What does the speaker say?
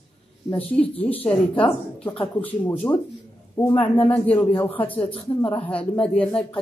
ماشي تجي الشركة تلقى كلشي موجود وما عندنا ما نديرو بها، واخا تخدم راه الماء ديالنا يبقى.